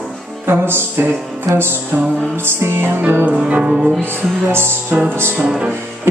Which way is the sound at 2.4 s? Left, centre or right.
Right.